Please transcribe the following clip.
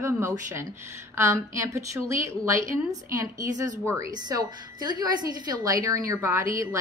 Emotion. And patchouli lightens and eases worries. So I feel like you guys need to feel lighter in your body,